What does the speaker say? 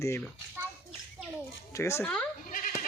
দিয়ে ঠিক আছে।